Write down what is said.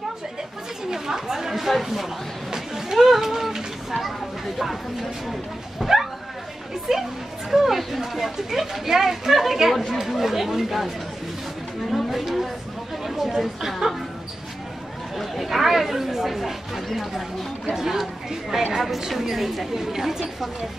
Put it in your mouth. You see? It's cool. Yeah, again. What do you do when one dies? I will show you later. You take for me.